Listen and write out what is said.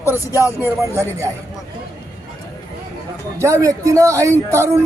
परिस्थिती आज निर्माण झालेली आहे. ज्या व्यक्तीनं ऐन तारुण्य.